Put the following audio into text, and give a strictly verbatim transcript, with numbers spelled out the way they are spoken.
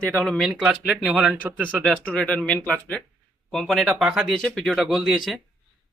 এটা হলো main clutch plate, New Holland ছত্রিশশো ড্যাশ টু এটার main clutch plate. Company এটা পাখা দিয়েছে, পিটিওটা গোল দিয়েছে।